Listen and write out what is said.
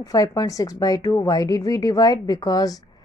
5.6 by 2. Why did we divide? Because